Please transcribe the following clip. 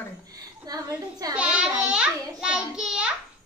നമ്മുടെ channel like ചെയ്യുക.